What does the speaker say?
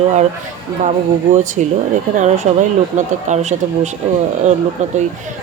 আর বাবু গুগুও ছিল। আর এখানে আরও সবাই লোকনাথ কারোর সাথে বসে, লোকনাথ ওই।